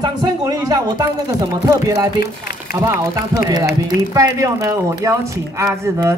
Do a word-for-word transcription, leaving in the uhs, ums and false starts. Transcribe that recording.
掌声鼓励一下，我当那个什么特别来宾，好不好？我当特别来宾。礼拜六呢，我邀请阿日呢。